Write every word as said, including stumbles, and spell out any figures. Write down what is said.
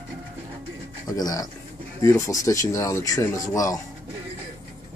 Look at that. Beautiful stitching there on the trim as well.